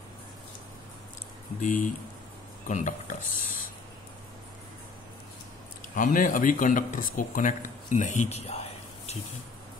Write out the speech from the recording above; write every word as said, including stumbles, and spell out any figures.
the conductors. हमने अभी conductors को कनेक्ट नहीं किया है, ठीक है।